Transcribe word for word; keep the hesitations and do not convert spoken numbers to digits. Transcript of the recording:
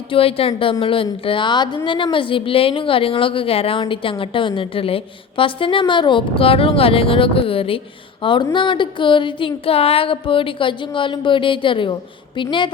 ആയിട്ടാണ് കേട്ടോ നമ്മൾ വന്നിട്ട്. ആദ്യം തന്നെ നമ്മൾ സിപ്പ് ലൈനും കാര്യങ്ങളൊക്കെ കയറാൻ വേണ്ടിയിട്ട് അങ്ങോട്ട് വന്നിട്ടുള്ളത്. ഫസ്റ്റ് തന്നെ നമ്മൾ റോപ്പ് കാറിലും കാര്യങ്ങളൊക്കെ കയറി. അവിടുന്ന് അങ്ങോട്ട് കയറിയിട്ട് എനിക്ക് ആകെ പേടി, കജ്ജും കാലും പേടിയായിട്ടറിയോ. പിന്നെ.